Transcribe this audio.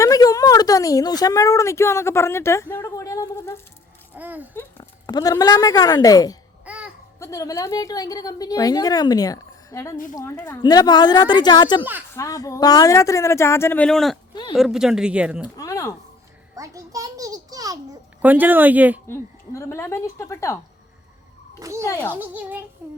ഉഷമ്മയ്ക്ക് ഉമ്മ കൊടുത്തോ നീ? ഇന്ന് ഉഷമ്മയുടെ കൂടെ നിൽക്കുവാന്നൊക്കെ പറഞ്ഞിട്ട്. അപ്പൊ നിർമ്മലാമ്മയെ കാണണ്ടേ? ഇപ്പൊ നിർമ്മലാമ്മയായിട്ട് ഭയങ്കര കമ്പനി. ഭയങ്കര കമ്പനിയാ. എടാ, നീ പോണ്ടടാ. ഇന്നലെ പാതിരാത്രി ചാച്ചൻ, പാതിരാത്രി ഇന്നലെ ചാച്ചൻ ബലൂണ് വീർപ്പിച്ചോണ്ടിരിക്കുകയായിരുന്നു. ആണോ? കൊഞ്ചല് നോക്കിയേ. നിർമ്മലാമ്മേനെ ഇഷ്ടപ്പെട്ടോ? ഇഷ്ടായോ?